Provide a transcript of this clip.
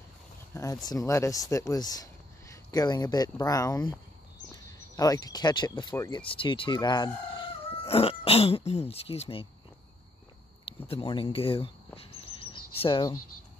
I had some lettuce that was going a bit brown. I like to catch it before it gets too, too bad. Excuse me. The morning goo. So